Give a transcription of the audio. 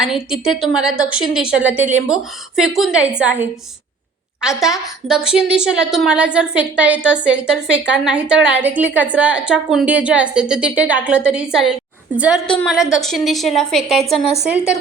आणि तिथे तुम्हाला दक्षिण दिशेला ते लिंबू फेकून द्यायचं आहे. आता दक्षिण दिशेला तुम्हाला जर फेकता येत असेल तर फेका, नाही तर डायरेक्टली कचराच्या कुंडी जे असते ते तिथे टाकलं तरी चालेल. जर तुम्हाला दक्षिण दिशेला फेकायचं नसेल तर.